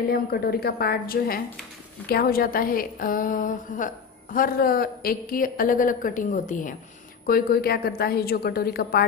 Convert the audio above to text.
पहले हम कटोरी का पार्ट जो है क्या हो जाता है, हर एक की अलग अलग कटिंग होती है। कोई कोई क्या करता है, जो कटोरी का पार्ट।